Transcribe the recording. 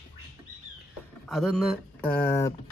അതൊന്ന്.